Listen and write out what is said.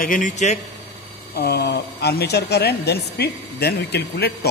Again we check armature current, then speed, then we calculate torque.